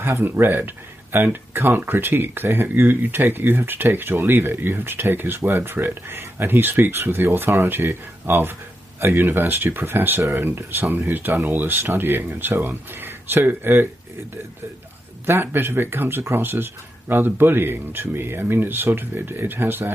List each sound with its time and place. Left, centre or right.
0.0 s speech: right
15.2 s speech: right